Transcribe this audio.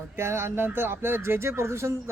त्यानंतर आपल्याला जे जे प्रदूषण.